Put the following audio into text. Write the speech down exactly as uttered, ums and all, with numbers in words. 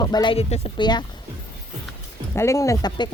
Balay dito sa Piyak. Galing nagtapik.